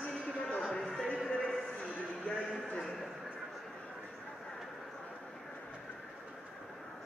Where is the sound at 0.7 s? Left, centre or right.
Centre.